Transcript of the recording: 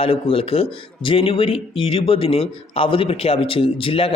താലൂക്കുകൾക്ക് ജനുവരി 20-ന് അവധി പ്രഖ്യാപിച്ച് ജില്ലാ.